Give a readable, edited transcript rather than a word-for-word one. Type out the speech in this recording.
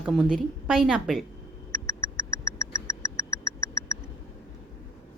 മുന്തിരി, പൈനാപ്പിൾ.